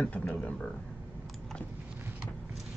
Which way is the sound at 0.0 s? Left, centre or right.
Centre.